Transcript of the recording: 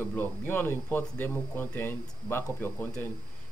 Blog. Do you want to import demo content, back up your content?